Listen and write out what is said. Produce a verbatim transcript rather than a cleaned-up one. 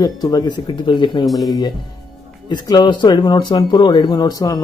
अक्टूबर की security patch देखने को मिल गई है। इसके अलावा दोस्तों Redmi Note seven Pro और Redmi Note seven।